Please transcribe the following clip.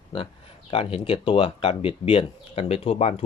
นะการเห็นแก่ตัวการเบียดเบียนกันไปทั่วบ้านทั่ว